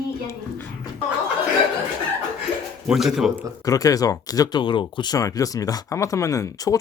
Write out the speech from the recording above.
원샷 해봐. 그렇게 해서 기적적으로 고추장을 빌렸습니다. 하마터면은 초고.